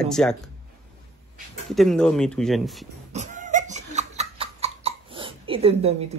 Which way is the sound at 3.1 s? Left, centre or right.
Right.